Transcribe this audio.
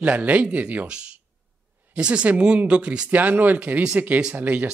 La ley de Dios. Es ese mundo cristiano el que dice que esa ley ya